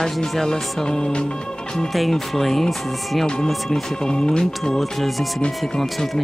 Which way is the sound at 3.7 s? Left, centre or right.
Centre.